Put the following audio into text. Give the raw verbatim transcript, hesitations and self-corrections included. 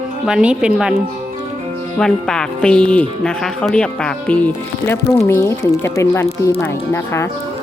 วันนี้เป็นวัน วันปากปีนะคะเขาเรียกปากปี แล้วพรุ่งนี้ถึงจะเป็นวันปีใหม่นะคะ